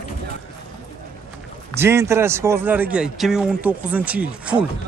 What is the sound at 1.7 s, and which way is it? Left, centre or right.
Speech, centre.